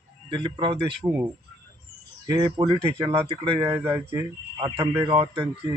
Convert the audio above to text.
दिलीपराव देशमुख हे पोलीस स्टेशनला तिकडे याय जायचे. आठंबे गावात त्यांची.